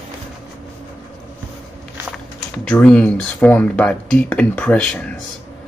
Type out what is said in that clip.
Dreams formed by deep impressions.